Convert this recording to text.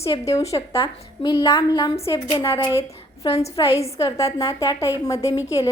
Shape देऊ शकता. मी लांब लांब शेप देणार आहेत. फ्रेंच फ्राईज करतात ना, त्या टाईपमध्ये मी केले.